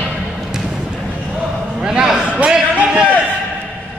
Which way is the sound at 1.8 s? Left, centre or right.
Centre.